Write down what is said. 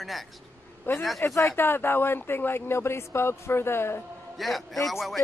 Next. It's like that one thing, like nobody spoke for the. Yeah.